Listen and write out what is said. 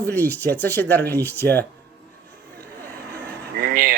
Mówiliście? Co się darliście? Nie.